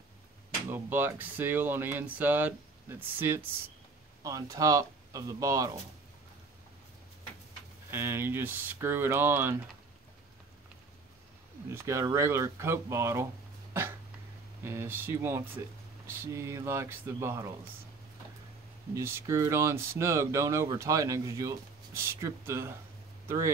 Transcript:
A little black seal on the inside that sits on top of the bottle. And you just screw it on. You just got a regular Coke bottle. And she wants it. She likes the bottles. You just screw it on snug. Don't over tighten it because you'll strip the thread.